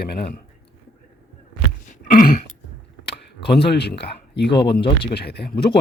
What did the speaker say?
되면은 건설 증가 이거 먼저 찍으셔야 돼. 무조건.